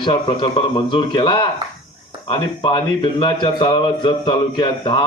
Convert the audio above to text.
प्रकल्पाला मंजूर केला आणि पाणी बिरनाच्या तलावात जत तालुक्यात 10.